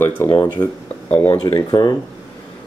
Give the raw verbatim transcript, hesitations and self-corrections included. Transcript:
Like to launch it. I'll launch it in Chrome.